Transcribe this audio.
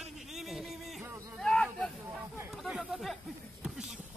右右右右。当たって当たって。